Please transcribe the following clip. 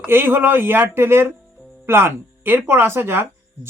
এই হলো এয়ারটেলের প্ল্যান। এরপর আসা যাক।